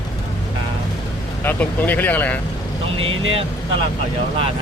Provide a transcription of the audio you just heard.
ครับ แล้วตรงนี้เขาเรียกอะไรฮะ ตรงนี้เรียกตลาดเขาเยาวราช